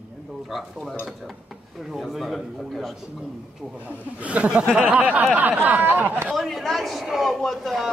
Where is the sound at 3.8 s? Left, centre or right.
Right.